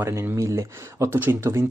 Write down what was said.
Nel 1821.